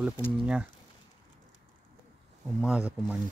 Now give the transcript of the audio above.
Βλέπουμε μια ομάδα από.